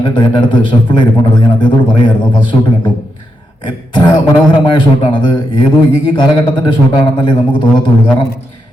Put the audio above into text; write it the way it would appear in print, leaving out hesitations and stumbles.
കണ്ടിട്ട് എന്റെ അടുത്ത് ഷെഫ് പിള്ളേർ ഇരിപ്പുണ്ടായിരുന്നു. ഞാൻ അദ്ദേഹത്തോട് പറയായിരുന്നു, ഫസ്റ്റ് ഷോട്ട് കണ്ടു, എത്ര മനോഹരമായ ഷോട്ടാണ് അത്. ഏതോ ഈ കാലഘട്ടത്തിന്റെ ഷോട്ടാണെന്നല്ലേ നമുക്ക് തോന്നത്തുള്ളൂ. കാരണം